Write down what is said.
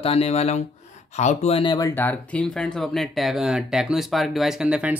बताने वाला हूँ how to enable dark theme friends. अब अपने Tecno Spark device के अंदर फ्रेंड्स।